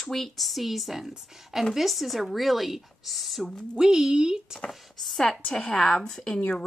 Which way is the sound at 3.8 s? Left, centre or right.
Right.